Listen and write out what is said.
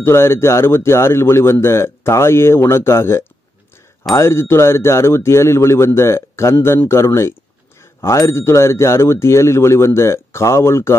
1966இல் வெளிவந்த தாயே உனக்காக, 1967இல் வெளிவந்த கந்தன் கருணை, 1967இல் வெளிவந்த காவல்.